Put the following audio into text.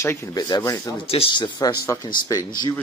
Shaking a bit there when it's on the discs, the first fucking spins. You were.